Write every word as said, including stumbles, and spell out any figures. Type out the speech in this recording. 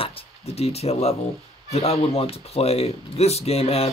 The detail level that I would want to play this game at.